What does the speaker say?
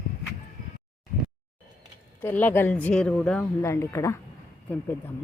తెల్ల గల్జేరు కూడా ఉందండి ఇక్కడ, తెంపేద్దాము.